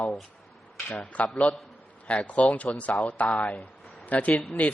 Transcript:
นะขับรถแหกโค้งชนเสาตายนะที่นี่